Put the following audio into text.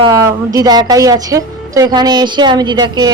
দিদা একাই আছে। তো এখানে এসে আমি দিদাকে